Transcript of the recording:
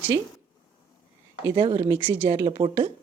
இதை ஒரு மிக்சி ஜாரில் போட்டு.